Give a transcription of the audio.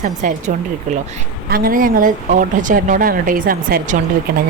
സംസാരിച്ചുകൊണ്ടിരിക്കുള്ളൂ. അങ്ങനെ ഞങ്ങൾ ഓട്ടോ ചേട്ടനോടാണ് കേട്ടോ ഈ സംസാരിച്ചുകൊണ്ടിരിക്കണത്.